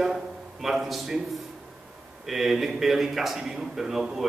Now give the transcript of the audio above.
Martin Schimpf, Nick Bailey casi vino, pero no pudo.